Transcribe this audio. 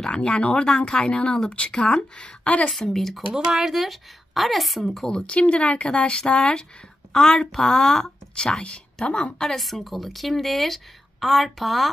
Yani oradan kaynağını alıp çıkan Aras'ın bir kolu vardır. Aras'ın kolu kimdir arkadaşlar? Arpaçay. Tamam, Aras'ın kolu kimdir? Arpa.